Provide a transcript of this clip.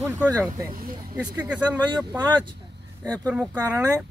फूल क्यों झड़ते हैं? इसके किसान भाइयों 5 प्रमुख कारण हैं।